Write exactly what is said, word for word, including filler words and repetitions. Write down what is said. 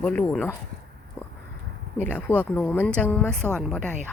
บ่รู้เนาะ นี่แหละพวกหนูมันจั่งมาซ่อนบ่ได้ค่ะ